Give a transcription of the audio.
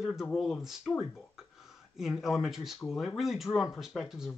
The role of the storybook in elementary school, and it really drew on perspectives of